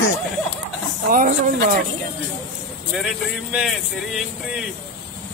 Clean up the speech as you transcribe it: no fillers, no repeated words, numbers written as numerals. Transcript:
और सुंदर। मेरे ड्रीम में तेरी एंट्री।